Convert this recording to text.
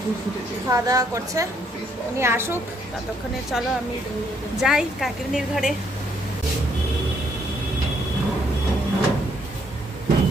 খাওয়া দাওয়া করছে, উনি আসুক ততক্ষণে চলো আমি যাই কাকিমণির ঘরে।